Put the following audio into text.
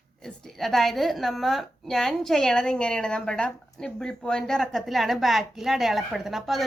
അതായത് ഞാൻ ചെയ്യണത് ഇങ്ങനെയാണ്, നമ്മുടെ നിബിൾ പോയിന്റ് ഇറക്കത്തിലാണ് ബാക്കിൽ അടയാളപ്പെടുത്തുന്നത്. അപ്പോൾ.